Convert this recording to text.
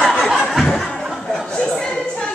She said to tell